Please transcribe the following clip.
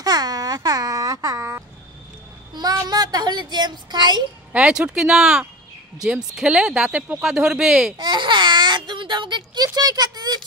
মামা তাহলে জেমস খাই। এই ছুটকি না, জেমস খেলে দাঁতে পোকা ধরবে। হ্যাঁ, তুমি তো আমাকে কিছুই খেতে দিচ্ছ।